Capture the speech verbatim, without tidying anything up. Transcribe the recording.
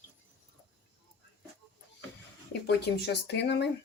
І потім частинами.